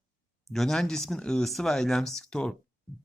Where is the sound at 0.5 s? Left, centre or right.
Centre.